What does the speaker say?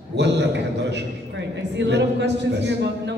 ولا ال 11؟ Right. I see a lot of questions here about no.